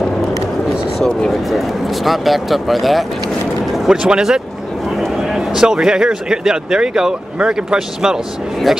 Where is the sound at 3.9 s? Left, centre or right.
Centre.